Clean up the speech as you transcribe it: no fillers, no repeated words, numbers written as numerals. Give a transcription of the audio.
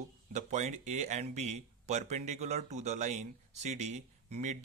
The point A and B perpendicular to the line CD meet.